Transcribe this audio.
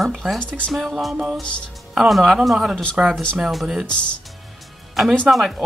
Plastic smell almost. I don't know how to describe the smell, but it's, I mean, it's not like